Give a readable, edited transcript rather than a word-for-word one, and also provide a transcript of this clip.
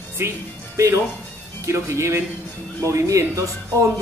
¿Sí? Pero quiero que lleven movimientos.